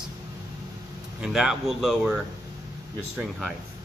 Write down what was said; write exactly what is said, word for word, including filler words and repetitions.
And that will lower your string height.